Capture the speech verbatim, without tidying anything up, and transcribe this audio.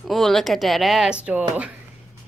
Oh, look at that ass, though.